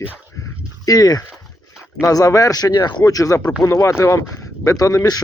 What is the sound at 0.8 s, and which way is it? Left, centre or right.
Speech, left.